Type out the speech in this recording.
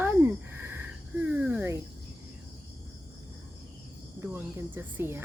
น เฮ้ย ดวงกันจะเสีย